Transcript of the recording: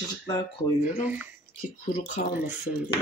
Parçacıklar koyuyorum ki kuru kalmasın diye.